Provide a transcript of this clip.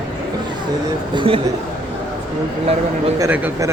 School പിള്ളേർ. കൊക്കര കൊക്കര.